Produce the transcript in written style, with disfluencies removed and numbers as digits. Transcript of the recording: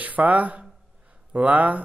Fá, Lá,